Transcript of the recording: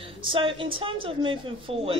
So in terms of moving forward,